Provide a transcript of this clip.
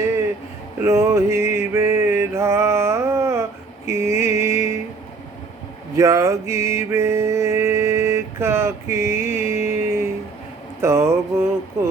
রহিবে ঢাকি, জাগিবে কাকি তব।